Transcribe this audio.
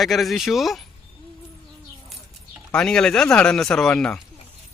काय करायचं इशू? पाणी घालायचं हा झाडांना सर्वांना.